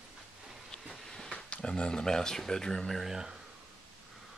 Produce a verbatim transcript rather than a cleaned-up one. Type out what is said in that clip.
And then the master bedroom area.